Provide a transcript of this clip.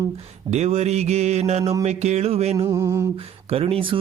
ದೇವರಿಗೆ ನಾನೊಮ್ಮೆ ಕೇಳುವೆನು, ಕರುಣಿಸು.